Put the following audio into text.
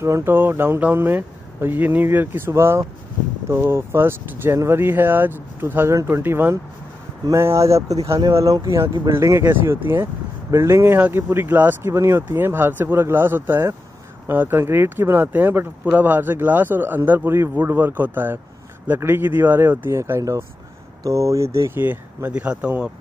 Toronto downtown में और ये न्यू ईयर की सुबह, तो 1 जनवरी है आज 2021। मैं आज आपको दिखाने वाला हूँ कि यहाँ की बिल्डिंगें कैसी होती हैं। बिल्डिंगें यहाँ की पूरी ग्लास की बनी होती हैं, बाहर से पूरा ग्लास होता है, कंक्रीट की बनाते हैं बट पूरा बाहर से ग्लास और अंदर पूरी वुड वर्क होता है, लकड़ी की दीवारें होती हैं काइंड ऑफ। तो ये देखिए, मैं दिखाता हूँ आपको।